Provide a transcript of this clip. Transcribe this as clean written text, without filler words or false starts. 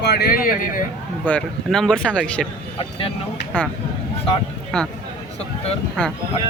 भाडे येलेले. बरं, नंबर सांगा की शेट. 98 60 70.